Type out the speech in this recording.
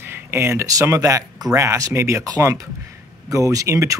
And some of that grass, maybe a clump, goes in between.